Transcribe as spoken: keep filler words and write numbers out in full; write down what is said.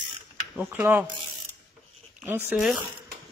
Donc là, on serre.